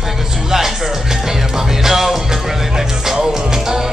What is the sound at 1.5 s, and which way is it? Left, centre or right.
Music, centre.